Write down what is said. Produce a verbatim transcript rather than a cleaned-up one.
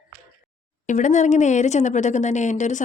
ഇവിടെ നിന്ന് ഇറങ്ങി നേരെ ചെന്നപ്പോഴത്തേക്കും തന്നെ എന്റെ ഒരു.